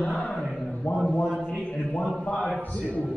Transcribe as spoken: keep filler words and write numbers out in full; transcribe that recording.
Nine, one one eight, and one five two.